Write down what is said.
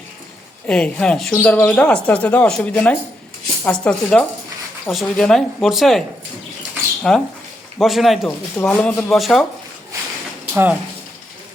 এই হ্যাঁ, সুন্দরভাবে দাও, আস্তে আস্তে দাও, অসুবিধা নাই, আস্তে আস্তে দাও, অসুবিধা নাই। বসছে? হ্যাঁ, বসে নাই তো, একটু ভালো মতন বসাও। হ্যাঁ।